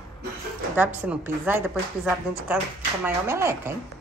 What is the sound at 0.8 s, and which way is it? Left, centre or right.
A woman's voice, centre.